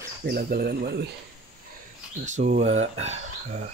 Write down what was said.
මේ ලං කරලා ගන්න බලන්න. So.